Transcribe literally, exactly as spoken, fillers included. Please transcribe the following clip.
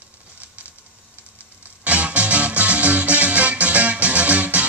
(no speech)